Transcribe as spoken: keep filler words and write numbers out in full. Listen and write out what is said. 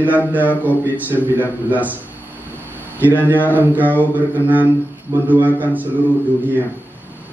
Dilanda COVID sembilan belas. Kiranya Engkau berkenan mendoakan seluruh dunia.